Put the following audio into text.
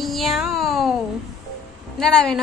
என்னடா வேணும்?